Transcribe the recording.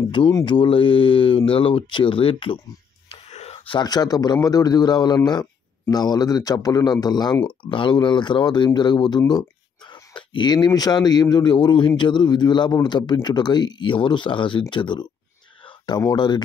June July నెలలో వచ్చే రేట్లు సాక్షాత్ బ్రహ్మదేవుడి దిగు రావాలన్నా నా వల్ల దీన్ని చెప్పలేను, అంత లాంగ్. 4 నెలల తర్వాత ఏం జరగబోతుందో, ఏ నిమిషాన్ని ఏం జరుగుతుందో ఎవరు ఊహించెదరు? విధి విలాపమును తప్పించుటకై ఎవరు సాహసించెదరు? టమోటా రేట్లు.